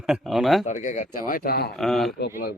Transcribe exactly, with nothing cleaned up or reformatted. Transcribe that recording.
అవునా? తడికే కట్టామా ఇట్లా? నాలుగు కోపులకు.